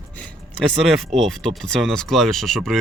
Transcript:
SRF off, тобто це у нас клавіша, що при.